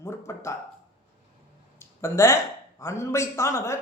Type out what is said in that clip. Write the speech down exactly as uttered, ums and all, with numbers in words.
முற்பட்டார். அந்த அன்பைத்தான் அவர்.